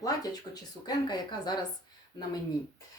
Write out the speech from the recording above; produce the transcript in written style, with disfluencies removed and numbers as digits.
Платячко чи сукенка, яка зараз на мені.